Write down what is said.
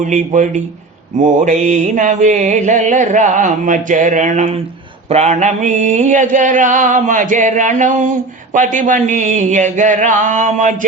పడి మోడైన వేళల రామచరణం ప్రాణమీయగ రామచరణం పతిమనీయగ రామ.